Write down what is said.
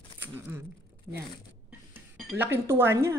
Yan. Laking tuwa niya.